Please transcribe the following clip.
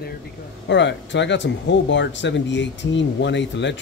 All right, so I got some Hobart 7018 1/8 electric.